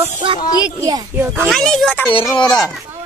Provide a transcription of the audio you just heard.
हेर्नु होला।